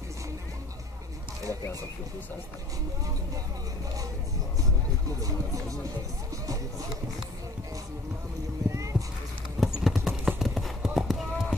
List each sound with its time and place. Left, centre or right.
5.2 s speech: right
8.6 s music: right
9.6 s a sound: centre